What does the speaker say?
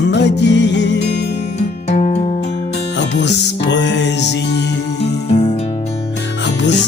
Надії, або з поезії, або з